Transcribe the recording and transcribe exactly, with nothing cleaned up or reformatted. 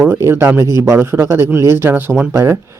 বড়, এর দাম রেখেছি বারোশো টাকা। দেখুন লেজ ডানা সমান পায়রার।